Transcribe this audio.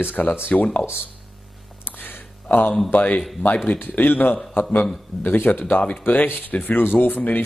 Eskalation aus. Bei Maybrit Illner hat man Richard David Precht, den Philosophen, den ich